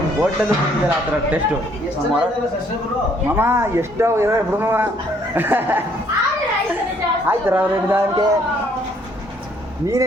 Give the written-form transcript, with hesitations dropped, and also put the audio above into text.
ಹೋಟ್ಲಲ್ಲೂ ತಿಂದಿದ್ದಲ್ಲ ಆ ಥರ ಟೇಸ್ಟು. ಮಾಮ, ಎಷ್ಟೋ ಇರೋ ಬಿಡು ಮಾಮ. ಆಯ್ತರ ಅವ್ರ ನಿಧಾನಕ್ಕೆ ನೀನೇ.